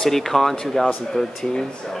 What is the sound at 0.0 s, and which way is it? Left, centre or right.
A man's voice, centre.